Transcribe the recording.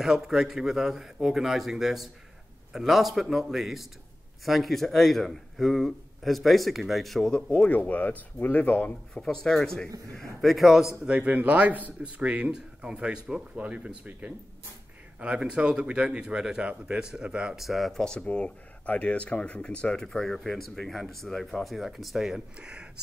Helped greatly with organising this. And last but not least, thank you to Aidan, who has basically made sure that all your words will live on for posterity, because they've been live screened on Facebook while you've been speaking. And I've been told that we don't need to edit out the bit about possible ideas coming from Conservative pro-Europeans and being handed to the Labour Party. That can stay in.